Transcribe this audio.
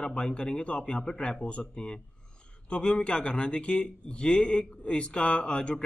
आप बाइंग करेंगे तो आप यहाँ पे ट्रैप हो सकते हैं। तो अभी हमें क्या करना है, देखिए ये एक इसका जो।